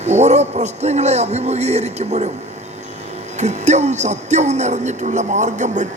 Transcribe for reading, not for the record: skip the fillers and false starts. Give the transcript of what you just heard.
ഓരോ പ്രശ്നങ്ങളെ അഭിമുഖീകരിക്കുമ്പോഴും കൃത്യവും സത്യവും നിറഞ്ഞിട്ടുള്ള മാർഗം.